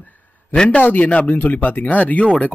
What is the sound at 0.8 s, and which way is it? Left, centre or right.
Speech, left.